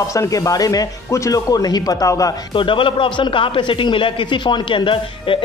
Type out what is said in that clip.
Option के बारे में कुछ लोग को नहीं पता होगा। तो डेवलपर ऑप्शन कहाँ पे सेटिंग मिला है, किसी फोन के अंदर।